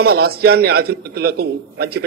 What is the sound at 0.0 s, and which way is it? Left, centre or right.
A man's voice, right.